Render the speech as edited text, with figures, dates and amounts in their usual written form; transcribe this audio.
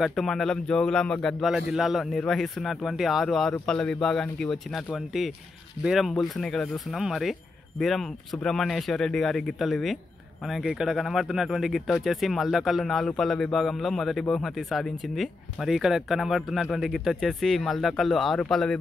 గట్టు మండలం జోగులాంబ గద్వాల జిల్లాలో నిర్వహిస్తున్నటువంటి 6 6 పళ్ళ విభాగానికి వచ్చినటువంటి బీరం బుల్స్ని ఇక్కడ చూస్తున్నాం. మరి బీరం సుబ్రహ్మణ్యేశ్వర రెడ్డి గారి గిత్తలు ఇవి. మనకి ఇక్కడ కనబడుతున్నటువంటి గిత్త వచ్చేసి మల్దకల్లు 4 పళ్ళ విభాగంలో మొదటి బహుమతి సాధించింది. మరి ఇక్కడ కనబడుతున్నటువంటి గిత్త వచ్చేసి మల్దకల్లు 6 పళ్ళ.